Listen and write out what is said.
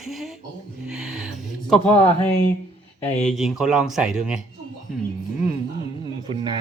ก็พ่อให้ไอ้หญิงเขาลองใส่ดูไง คุณนาย